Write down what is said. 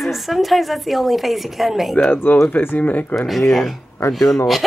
Sometimes that's the only face you can make. That's the only face you make when you are doing the look.